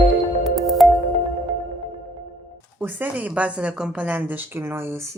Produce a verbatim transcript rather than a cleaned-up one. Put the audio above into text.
У серії «Базові компоненти шкільної освіти»